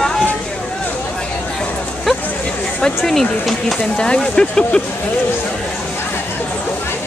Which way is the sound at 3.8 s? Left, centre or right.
Centre.